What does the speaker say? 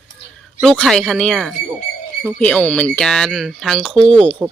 ลูกใครคะเนี่ย ลูกพี่โอ่งเหมือนกันทั้งคู่